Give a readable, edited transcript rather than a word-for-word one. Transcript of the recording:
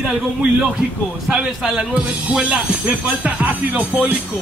Algo muy lógico, sabes, a la nueva escuela le falta ácido fólico.